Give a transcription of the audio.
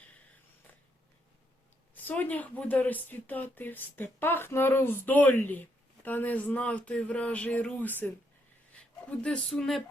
Сонях буде розцвітати в степах на роздоллі, та не знав той вражий русин, куди суне.